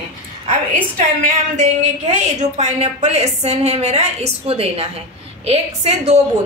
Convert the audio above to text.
अब इस टाइम में हम देंगे क्या है, ये जो पाइनएप्पल एसेंस है मेरा, इसको देना है 1 से 2 बूंद।